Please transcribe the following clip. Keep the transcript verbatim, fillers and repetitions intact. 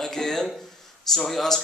Again. So he asked.